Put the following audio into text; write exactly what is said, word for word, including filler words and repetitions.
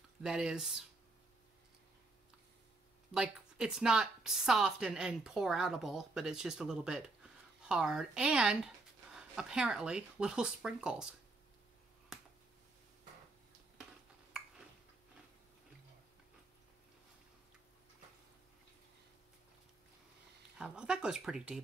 That is like, it's not soft and, and pour outable, but it's just a little bit hard. And apparently little sprinkles. Oh, that goes pretty deep.